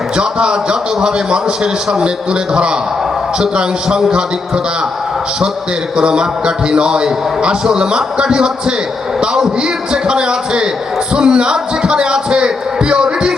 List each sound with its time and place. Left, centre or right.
0.2 s a man's voice: centre
6.0 s a man's voice: centre